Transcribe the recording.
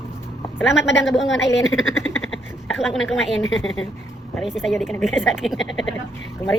Salamat, Madam Kabuongon Eileen. Ako ang unang kumain. Marisi sa'yo, di ka nagbigay sa akin. Kung.